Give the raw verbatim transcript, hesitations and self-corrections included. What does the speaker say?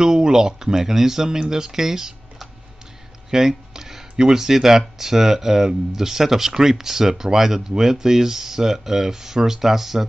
Two lock mechanism in this case. Okay, you will see that uh, uh, the set of scripts uh, provided with this uh, uh, first asset.